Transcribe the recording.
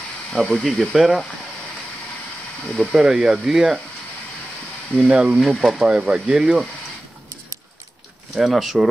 Από εκεί και πέρα, εδώ πέρα η αντλία είναι αλουνού παπά Ευαγγέλιο. Ένα σωρό.